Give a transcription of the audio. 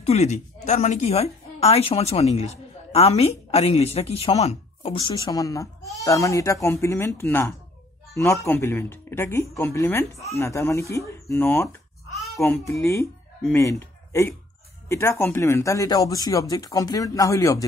তুলে দিই, তার মানে কি হয়? আই সমান সমান ইংলিশ, আমি আর ইংলিশ এটা কি সমান? অবশ্যই সমান না। তার মানে এটা কমপ্লিমেন্ট না, not complement. এটা কি কমপ্লিমেন্ট না, তার মানে কি not complement. এটা কমপ্লিমেন্ট, তাহলে এটা অবশ্যই অবজেক্ট, কমপ্লিমেন্ট না হইলে অবজেক্ট।